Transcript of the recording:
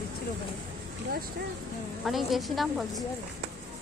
অনেক বেশি দাম বলছে।